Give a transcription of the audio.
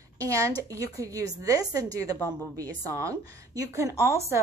And you could use this and do the bumblebee song. You can also